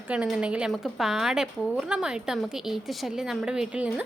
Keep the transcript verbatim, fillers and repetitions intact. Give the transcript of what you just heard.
ആക്കുകയാണെന്നുണ്ടെങ്കിൽ നമുക്ക് പാടെ പൂർണ്ണമായിട്ട് നമുക്ക് ഈച്ച ശല്യം നമ്മുടെ വീട്ടിൽ നിന്ന്.